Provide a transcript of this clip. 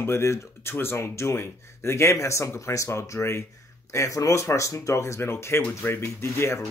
But it, to his own doing. The Game has some complaints about Dre, and for the most part, Snoop Dogg has been okay with Dre, but he did have a